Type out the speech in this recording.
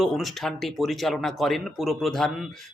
অনুষ্ঠানটি পরিচালনা করেন পুরপ্রধান।